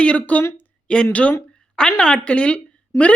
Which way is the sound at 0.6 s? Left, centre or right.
Centre.